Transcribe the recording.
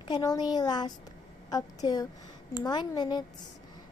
Can only last up to 9 minutes.